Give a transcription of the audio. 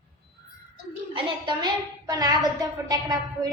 અને તમે પણ આ બધા ફટાકડા ફોડ્યા.